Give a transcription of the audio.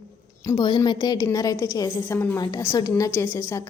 భోజనం అయితే డిన్నర్ అయితే చేసేసామన్నమాట. So dinner చేసేసాక.